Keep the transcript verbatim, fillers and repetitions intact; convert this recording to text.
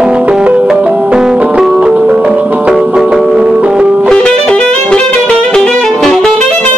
(no speech)